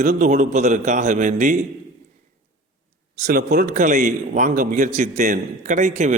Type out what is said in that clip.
விருந்து கொடுப்பதற்காக வேண்டி சில பொருட்களை வாங்க முயற்சித்தேன், கிடைக்கவில்லை.